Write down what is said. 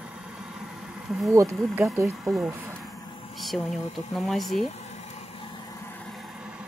Вот, будет готовить плов. Все у него тут на мази.